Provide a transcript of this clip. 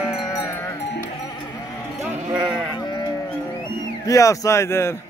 Bir yapsaydın.